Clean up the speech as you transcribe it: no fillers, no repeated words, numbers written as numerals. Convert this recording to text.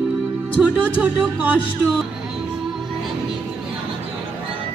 ছোট ছোট কষ্ট।